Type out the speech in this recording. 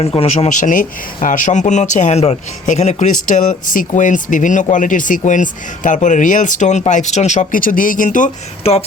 কোনো সমস্যা নেই। আর সম্পূর্ণ হচ্ছে হ্যান্ডওয়ার্ক। এখানে ক্রিস্টাল সিকোয়েন্স, বিভিন্ন কোয়ালিটির সিকোয়েন্স, তারপরে real stone, pipe stone সব কিছু দিয়েই কিন্তু টপ।